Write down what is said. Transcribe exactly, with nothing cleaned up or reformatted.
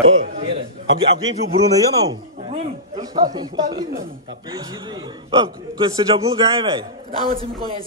Ô, alguém, alguém viu o Bruno aí ou não? O Bruno, ele tá, ele tá ali, mano. Tá perdido aí. Ô, conheci de algum lugar, hein, velho? Da onde você me conhece?